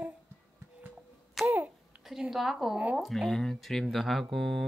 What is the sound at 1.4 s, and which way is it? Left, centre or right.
Babbling, right.